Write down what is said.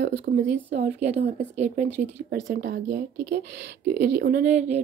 उसको मज़ीद सॉल्व किया तो हमारे पास 8.33% आ गया है, ठीक है। उन्होंने रेट।